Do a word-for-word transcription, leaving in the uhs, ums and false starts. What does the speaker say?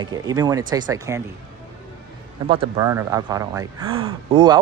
Like it, even when it tastes like candy. About the burn of alcohol, I don't like. Ooh, I